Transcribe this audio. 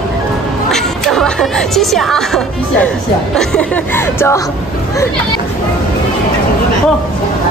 走吧，谢谢啊。谢谢谢谢。走。哦。